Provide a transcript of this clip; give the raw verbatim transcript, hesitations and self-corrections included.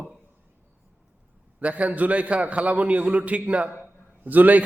দেখেন জুলাইখা খালামণি, এগুলো ঠিক না। জুলাইখা।